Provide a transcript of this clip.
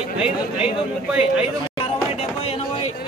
5, 5 30, 5 60, 70, 80.